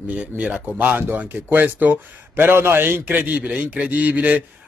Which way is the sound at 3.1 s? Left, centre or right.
Right.